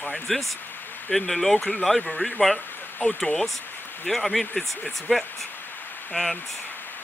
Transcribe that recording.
Find this in the local library, well, outdoors. Yeah, I mean, it's wet, and.